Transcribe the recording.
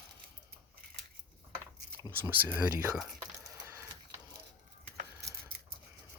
Ну, в смысле, горіха.